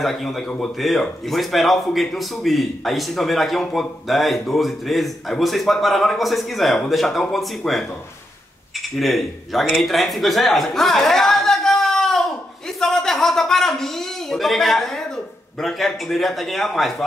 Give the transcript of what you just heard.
Aqui onde é que eu botei, ó. E vou esperar o foguetinho subir. Aí vocês estão vendo aqui 1.10, 12, 13. Aí vocês podem parar na hora que vocês quiserem. Eu vou deixar até 1.50, ó. Tirei. Já ganhei R$ 350. Aqui Ah, é, legal! Isso é uma derrota para mim! Eu tô perdendo. Branquelo poderia até ganhar mais.